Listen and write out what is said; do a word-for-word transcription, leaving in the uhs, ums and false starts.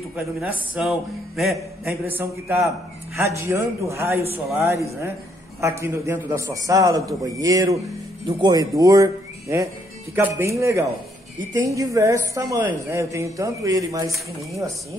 Com a iluminação, né? Dá a impressão que tá radiando raios solares, né? Aqui no, dentro da sua sala, do teu banheiro, no corredor, né? Fica bem legal. E tem diversos tamanhos, né? Eu tenho tanto ele mais fininho assim,